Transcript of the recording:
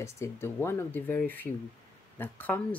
State, the one of the very few that comes.